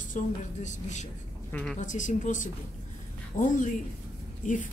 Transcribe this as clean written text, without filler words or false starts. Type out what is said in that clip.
Stronger this bishop, but it's impossible. Only if.